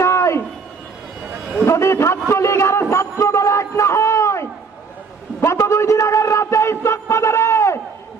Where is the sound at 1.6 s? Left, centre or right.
Left.